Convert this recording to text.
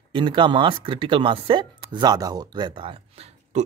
इनका मास critical mass से ज़्यादा हो रहता है। तो।